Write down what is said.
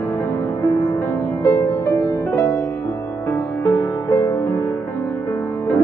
(no speech)